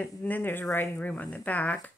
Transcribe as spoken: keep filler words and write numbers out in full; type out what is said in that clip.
And then there's writing room on the back.